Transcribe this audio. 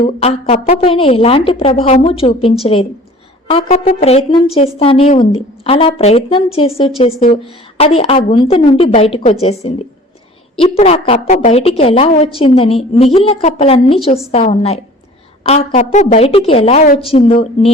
ఆ కప్ప పైన ఎలాంటి ప్రభావము చూపించలేదు. ఆ కప్ప ప్రయత్నం చేస్తానే ఉంది. అలా ప్రయత్నం చేస్తూ చేస్తూ అది ఆ గుంత నుండి బయటకు వచ్చేసింది. ఇప్పుడు ఆ కప్ప బయటికి ఎలా వచ్చిందని మిగిలిన కప్పలన్నీ చూస్తా ఉన్నాయి. ఆ కప్ప బయటికి ఎలా వచ్చిందో.